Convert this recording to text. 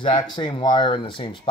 Exact same wire in the same spot.